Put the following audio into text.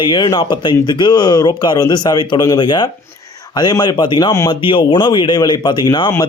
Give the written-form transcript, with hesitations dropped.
7:45க்கு rope car வந்து சேவை தொடங்குதுங்க. அதே மாதிரி பார்த்தீங்கன்னா மதிய உணவு இடைவேளை பார்த்தீங்கன்னா.